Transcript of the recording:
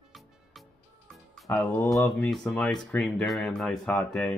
I love me some ice cream during a nice hot day.